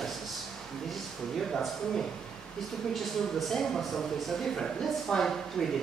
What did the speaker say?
This is for you, that's for me. These two pictures look the same, but some things are different. Let's find three differences.